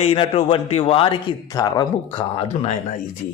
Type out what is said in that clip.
అయినటువంటి వారికి తరము కాదు నాయన ఇది.